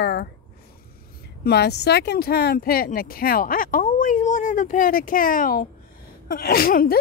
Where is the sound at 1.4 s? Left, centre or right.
Left.